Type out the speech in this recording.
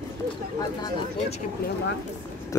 Одна на точке плела.